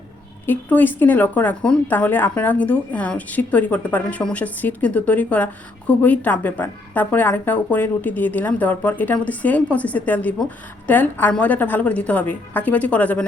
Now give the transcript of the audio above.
একটু স্ক্রিনে লক্ষ্য রাখুন, তাহলে আপনারা কিন্তু শীট তৈরি করতে পারবেন। সমোসার শীট কিন্তু তৈরি করা খুবই টাফ ব্যাপার। তারপরে আরেকটা উপরে রুটি দিয়ে দিলাম। দেওয়ার পর এটার মধ্যে সেম প্রসেসে তেল দিব। তেল আর ময়দাটা ভালো করে দিতে হবে, ফাঁকিবাজি করা যাবে না।